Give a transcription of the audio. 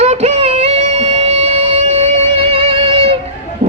উঠি।